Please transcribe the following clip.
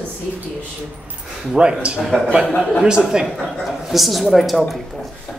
A safety issue. Right, but here's the thing. This is what I tell people.